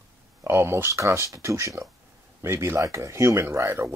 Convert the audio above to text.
Almost constitutional. Maybe like a human right or